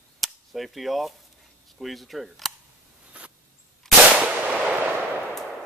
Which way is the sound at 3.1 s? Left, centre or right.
Centre.